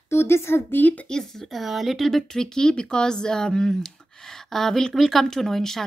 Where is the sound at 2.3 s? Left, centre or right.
Left.